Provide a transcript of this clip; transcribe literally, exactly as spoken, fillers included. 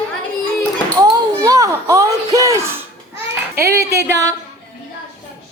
Allah, alkış. Evet Eda.